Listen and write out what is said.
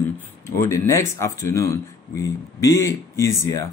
Or the next afternoon will be easier.